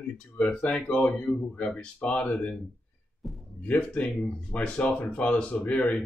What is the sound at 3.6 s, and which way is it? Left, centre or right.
Speech, left.